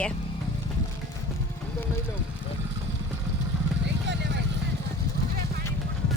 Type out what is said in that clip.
અંદર લઈ લઉં.